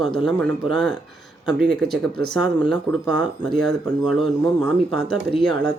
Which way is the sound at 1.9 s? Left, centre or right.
Right.